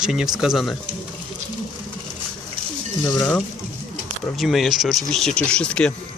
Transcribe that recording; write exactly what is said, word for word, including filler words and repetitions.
Niewskazane. Dobra. Sprawdzimy jeszcze oczywiście, czy wszystkie.